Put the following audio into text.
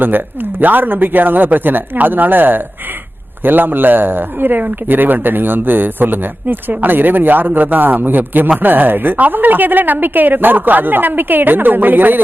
யாரு நம்பிக்கையானவங்க பிரச்சனை. அதனால எல்லாம் இல்ல இறைவன்கிட்ட நீங்க வந்து சொல்லுங்க. ஆனா இறைவன் யாருங்கிறது தான் மிக முக்கியமான இது. அவங்களுக்கு எதுல நம்பிக்கை இருக்கோ அந்த நம்பிக்கையிடம் எந்த உங்களுக்கு இறையில.